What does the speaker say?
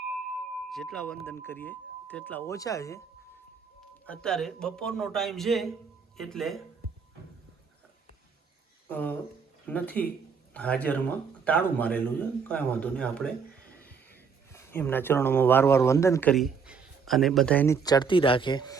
જેટલા વંદન કરીએ તેટલા ઓછા છે. અત્યારે બપોરનો ટાઈમ છે એટલે નથી હાજરમાં, તાળું મારેલું છે. કાંઈ વાંધો નહીં, આપણે એમના ચરણોમાં વાર વાર વંદન કરી અને બધા એની ચડતી રાખે.